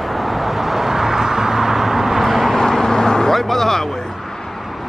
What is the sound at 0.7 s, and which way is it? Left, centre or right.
Vehicle, centre.